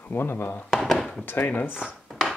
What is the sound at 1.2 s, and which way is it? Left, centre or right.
Speech, left.